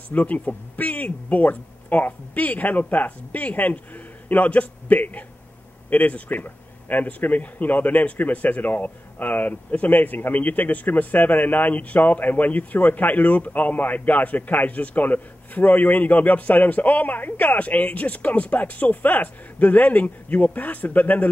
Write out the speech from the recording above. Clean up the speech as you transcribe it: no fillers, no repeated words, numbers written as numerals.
Looking for big boards off, big handle passes, big hand, you know, just big. It is a Skreamer. And the Skreamer, you know, the name Skreamer says it all. It's amazing. I mean, you take the Skreamer 7 and 9, you jump, and when you throw a kite loop, oh my gosh, the kite's just gonna throw you in. You're gonna be upside down and say, oh my gosh, and it just comes back so fast. The landing, you will pass it, but then the